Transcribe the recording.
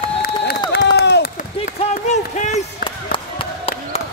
Let's go! It's a big time move, Case!